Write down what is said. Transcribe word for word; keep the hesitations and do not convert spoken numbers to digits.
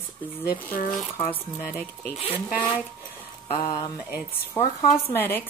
Zipper cosmetic apron bag. Um, it's for cosmetics.